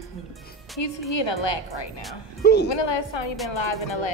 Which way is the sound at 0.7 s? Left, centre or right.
Left.